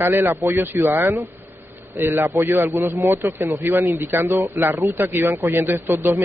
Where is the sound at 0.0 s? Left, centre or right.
Right.